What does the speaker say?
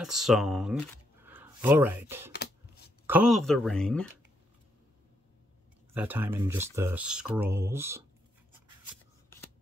Song. All right. Call of the Ring. That time in just the scrolls.